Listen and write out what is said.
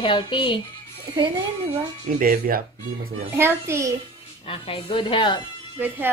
Healthy. Sa'yo na yun, di ba? Hindi, be happy. Hindi masaya. Healthy. Okay, good health. Good health.